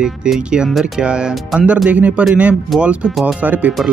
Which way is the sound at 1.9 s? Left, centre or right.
Right.